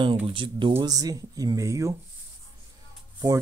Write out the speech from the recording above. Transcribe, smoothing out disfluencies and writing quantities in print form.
Ângulo de 12,5 por